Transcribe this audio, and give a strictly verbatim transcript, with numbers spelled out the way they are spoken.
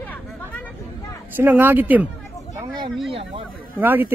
ꯁꯤꯅ ꯉꯥꯒꯤ ꯇꯤꯝ, ꯉꯥꯒꯤ।